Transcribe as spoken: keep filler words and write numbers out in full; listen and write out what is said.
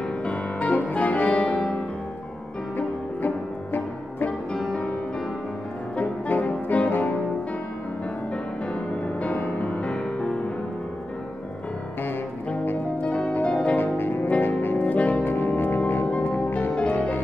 (no speech)